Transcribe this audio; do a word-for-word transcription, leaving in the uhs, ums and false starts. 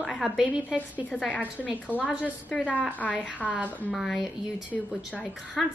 I have Baby Pics because I actually make collages through that. I have my YouTube, which I constantly